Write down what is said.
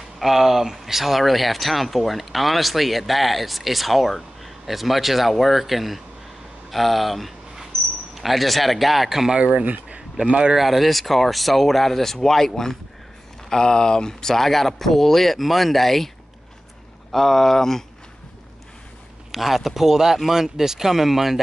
It's all I really have time for. And honestly, at that, it's hard. As much as I work, and I just had a guy come over and the motor out of this car sold out of this white one. So I got to pull it Monday. I have to pull that this coming Monday.